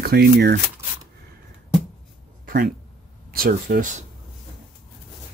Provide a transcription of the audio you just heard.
Clean your print surface.